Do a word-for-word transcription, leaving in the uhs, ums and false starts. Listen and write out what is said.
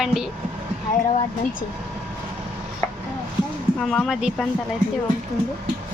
అండి. హైదరాబాద్ నుంచి. మా మామ దీపంతలు అయితే పంపుతుండు.